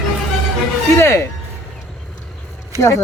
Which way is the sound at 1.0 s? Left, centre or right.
Left.